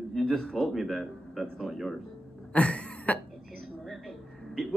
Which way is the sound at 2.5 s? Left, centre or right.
Left.